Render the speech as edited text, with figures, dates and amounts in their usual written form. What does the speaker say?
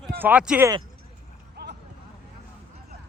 Fatih.